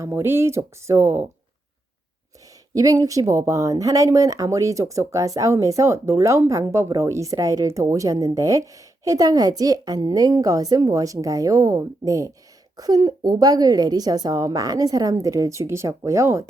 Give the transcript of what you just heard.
아모리 족속. 265번 하나님은 아모리 족속과 싸움에서 놀라운 방법으로 이스라엘을 도우셨는데 해당하지 않는 것은 무엇인가요? 네. 큰 우박을 내리셔서 많은 사람들을 죽이셨고요.